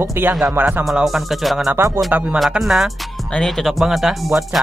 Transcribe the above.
Bukti ya, nggak merasa melakukan kecurangan apapun tapi malah kena. Nah ini cocok banget ya buat.